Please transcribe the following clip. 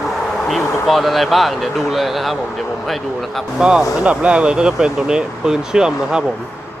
มีอุปกรณ์อะไรบ้างเดี๋ยวดูเลยนะครับผมเดี๋ยวผมให้ดูนะครับ ก็อันดับแรกเลยก็จะเป็นตัวนี้ปืนเชื่อมนะครับผม